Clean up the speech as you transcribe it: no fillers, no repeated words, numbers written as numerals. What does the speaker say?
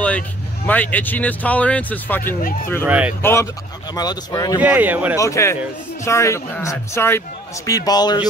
Like, my itchiness tolerance is fucking through the roof. Oh, am I allowed to swear on your vlog? Yeah, whatever. Okay. Sorry, sorry, speed ballers.